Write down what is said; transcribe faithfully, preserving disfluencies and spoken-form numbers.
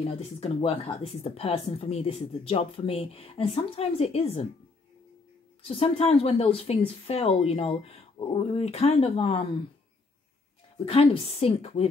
You know, this is gonna work out. This is the person for me. This is the job for me. And sometimes it isn't. So sometimes when those things fail, you know, we kind of, um, we kind of sink with.